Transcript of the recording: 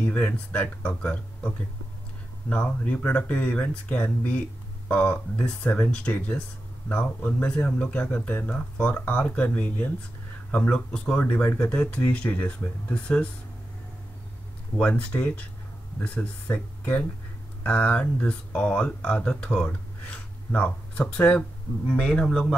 Events that occur. Okay, now reproductive events can be this 7 stages. Now उनमें से हम लोग क्या करते हैं ना, for our convenience हम लोग उसको डिवाइड करते हैं 3 स्टेजेस में। This is one stage, this is second and this all are the third. Now सबसे मेन हम लोग।